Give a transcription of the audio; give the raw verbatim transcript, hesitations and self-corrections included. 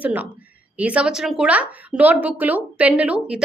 ఈ సంవత్సరం కూడా నోట్బుక్లు, పెన్నులు, ఇతర.